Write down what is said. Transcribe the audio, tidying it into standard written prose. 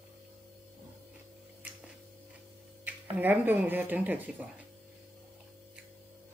ꯍꯪꯒꯥꯝ ꯊꯣꯡꯕꯁꯦ ꯈꯤꯇꯪ ꯊꯛꯁꯤꯀꯣ꯫